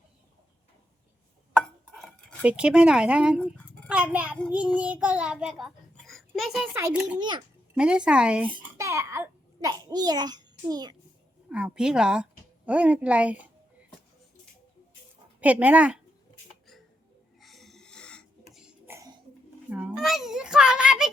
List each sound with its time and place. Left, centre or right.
1.5 s dishes: centre
3.8 s child singing: centre
6.8 s a child's voice: centre
7.2 s a child's voice: centre
7.8 s a child's voice: centre
11.4 s speech: centre
15.4 s speech: centre
17.4 s cough: centre
19.7 s a child's voice: centre